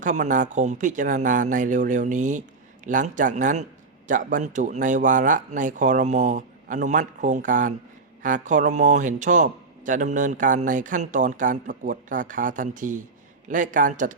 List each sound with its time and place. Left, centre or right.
0.0 s a man's voice: right